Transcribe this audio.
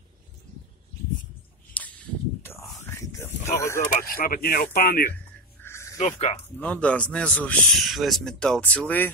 Так, ідемо. O, zobacz, nawet nie miał pany. Zdrówka. Ну да, знизу весь метал цілий.